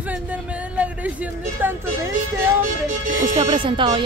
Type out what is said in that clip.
Defenderme de la agresión de tanto de este hombre. ¿Usted ha presentado ya?